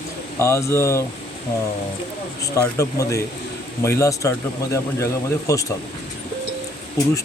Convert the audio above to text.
आज स्टार्टअपमध्ये, महिला स्टार्टअपमध्ये आपण जगामध्ये फर्स्ट आलो. पुरुष.